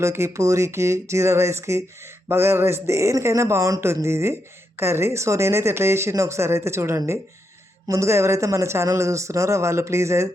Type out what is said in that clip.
పూరికి, జీరా రైస్కి, బగారా రైస్ దేనికైనా బాగుంటుంది ఇది కర్రీ. సో నేనైతే ఎట్లా చేసిండో ఒకసారి అయితే చూడండి. ముందుగా ఎవరైతే మన ఛానల్లో చూస్తున్నారో వాళ్ళు ప్లీజ్.